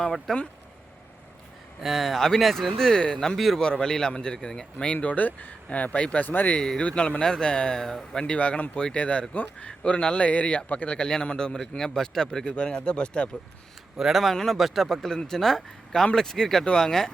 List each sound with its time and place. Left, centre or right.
0.3 s speech: centre
1.8 s speech: centre
3.6 s speech: centre
4.9 s speech: left
6.6 s speech: centre
8.2 s a man's voice: left
13.9 s speech: centre